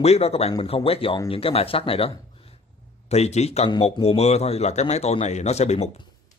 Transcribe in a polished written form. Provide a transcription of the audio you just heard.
Biết đó các bạn, mình không quét dọn những cái mạt sắt này đó thì chỉ cần một mùa mưa thôi là cái mái tôn này nó sẽ bị mục.